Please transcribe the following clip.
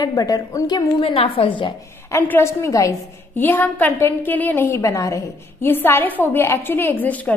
Butter उनके मुंह में ना फंस जाए। And trust me guys, ये हम कंटेंट के लिए नहीं बना रहे, ये सारे phobia actually exist.